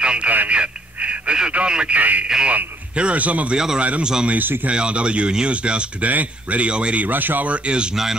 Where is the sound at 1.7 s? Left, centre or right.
Right.